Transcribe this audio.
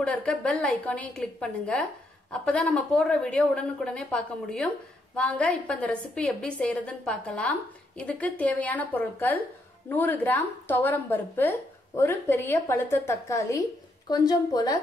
கூட இருக்க பெல் ஐக்கானையும் கிளிக் பண்ணுங்க. அப்பதான் நம்ம போடுற வீடியோ உடனுக்குடனே பார்க்க முடியும். வாங்க இப்ப இந்த ரெசிபி எப்படி செய்யறதுன்னு பார்க்கலாம். இதுக்கு தேவையான பொருட்கள்: 100 கிராம் துவரம் பருப்பு, ஒரு பெரிய பழுத்த தக்காளி, கொஞ்சம் போல